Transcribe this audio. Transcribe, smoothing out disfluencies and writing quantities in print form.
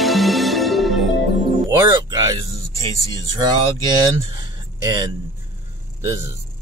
What up, guys? This is Casey Israel again, and this is